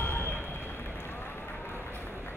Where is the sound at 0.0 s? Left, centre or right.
Left.